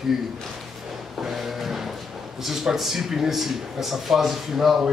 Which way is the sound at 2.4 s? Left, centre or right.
Centre.